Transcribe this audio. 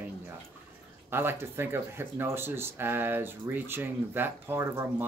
I like to think of hypnosis as reaching that part of our